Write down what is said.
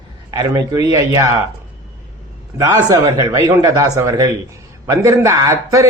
அருமைக்குரிய ஐயா தாஸ் அவர்கள், வைகுண்டதாஸ் அவர்கள் வந்திருந்த அத்தனை